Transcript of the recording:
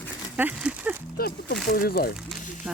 Так потім повирізаю.